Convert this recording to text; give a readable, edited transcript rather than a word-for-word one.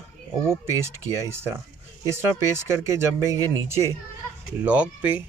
और वो पेस्ट किया इस तरह। इस तरह पेस्ट करके जब मैं ये नीचे लॉग पे।